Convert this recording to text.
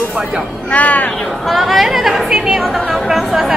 Nah, kalau kalian datang ke sini untuk nongkrong suasana